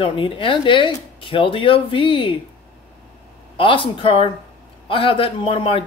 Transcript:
Don't need. And a Keldeo V. Awesome card. I have that in one of my